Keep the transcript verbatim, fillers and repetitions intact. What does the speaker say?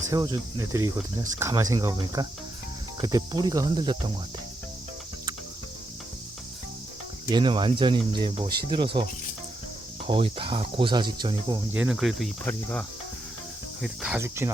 세워준 애들이거든요. 가만히 생각해보니까 그때 뿌리가 흔들렸던 것 같아. 얘는 완전히 이제 뭐 시들어서 거의 다 고사 직전이고, 얘는 그래도 이파리가 그래도 다 죽지는.